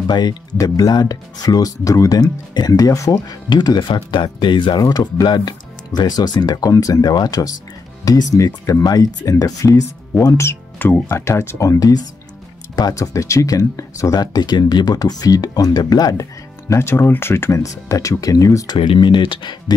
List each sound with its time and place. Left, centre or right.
0.0 s speech: left
3.4 s speech: left
4.8 s speech: left
10.2 s speech: left
11.1 s speech: left
16.6 s speech: left
18.7 s speech: left